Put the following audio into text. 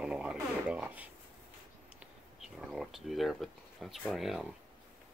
Don't know how to get it off. So I don't know what to do there, but that's where I am.